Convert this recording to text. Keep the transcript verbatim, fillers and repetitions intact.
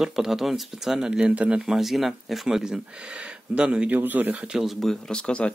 Подготовлен специально для интернет-магазина F-Magazine. В данном видеообзоре хотелось бы рассказать.